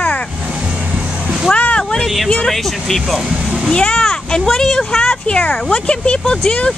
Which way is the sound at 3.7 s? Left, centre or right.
Centre.